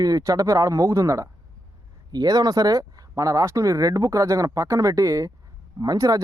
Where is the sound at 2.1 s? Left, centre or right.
Right.